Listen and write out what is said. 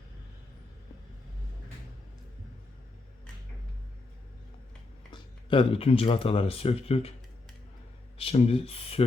Evet, bütün cıvataları söktük. Şimdi